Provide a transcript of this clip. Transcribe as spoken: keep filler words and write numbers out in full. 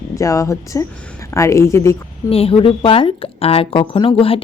যাওয়া হচ্ছে। আর এই যে দেখুন নেহরু পার্ক, আর কখনো গুয়াহাটি।